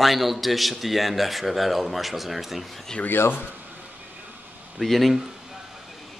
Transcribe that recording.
Final dish at the end after I've added all the marshmallows and everything. Here we go. The beginning.